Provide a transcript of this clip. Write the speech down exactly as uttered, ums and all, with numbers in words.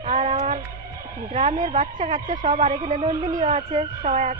আর আমার গ্রামের বাচ্চা কাচ্চা সব, আর এখানে নন্দিনীও আছে, সবাই।